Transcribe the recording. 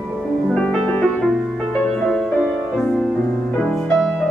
(no speech)